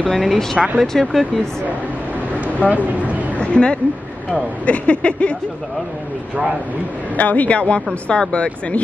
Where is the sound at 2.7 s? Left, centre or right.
Right.